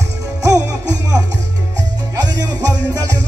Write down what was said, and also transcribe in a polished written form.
Puma, Puma. Ya venimos para brindarle.